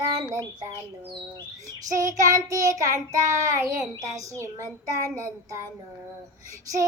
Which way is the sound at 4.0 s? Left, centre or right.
Right.